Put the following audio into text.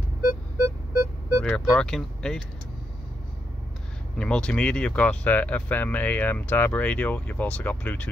Rear parking aid. In your multimedia, you've got FM, AM, DAB radio. You've also got Bluetooth.